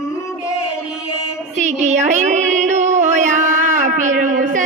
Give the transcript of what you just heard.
के लिए। सिख या हिंदू हो या फिर।